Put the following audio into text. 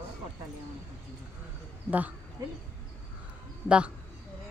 దా దా.